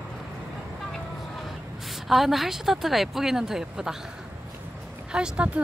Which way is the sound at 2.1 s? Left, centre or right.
Centre.